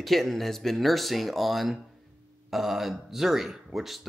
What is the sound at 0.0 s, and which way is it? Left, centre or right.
Speech, centre.